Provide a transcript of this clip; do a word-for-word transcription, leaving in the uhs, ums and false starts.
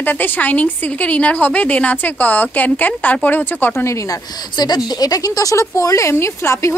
এটাতে শাইনিং সিল্কের ইনার হবে, দেন আছে can can, তারপরে হচ্ছে কটনের ইনার। সো এটা এটা কিন্তু আসলে পরলে এমনি ফ্লাপি।